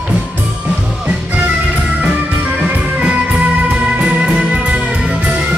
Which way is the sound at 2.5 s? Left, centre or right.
Right.